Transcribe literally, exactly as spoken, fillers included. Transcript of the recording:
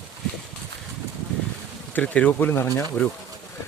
ഒത്തിരി തെരുവപ്പുല്ല് നിറഞ്ഞ ഒരു.